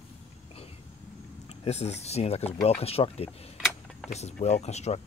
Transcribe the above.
This seems like it's well constructed. This is well constructed.